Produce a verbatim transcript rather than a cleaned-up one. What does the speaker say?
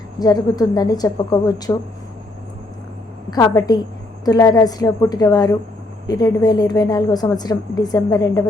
జరుగుతుందని చెప్పుకోవచ్చు. కాబట్టి తులారాశిలో పుట్టినవారు రెండు వేల ఇరవై నాలుగో సంవత్సరం డిసెంబర్ రెండవ.